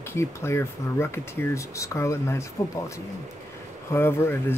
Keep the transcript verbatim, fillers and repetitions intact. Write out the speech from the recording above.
Key player for the Rocketeers Scarlet Knights football team. However, it is.